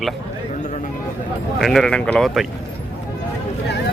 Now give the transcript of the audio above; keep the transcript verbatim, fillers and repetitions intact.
రెండు రెండు రెండు అంకలు అవుతాయి.